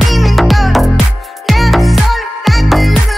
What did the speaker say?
Demon dog. Never saw the back, but looking.